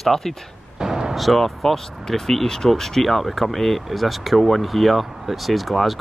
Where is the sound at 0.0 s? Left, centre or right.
Centre.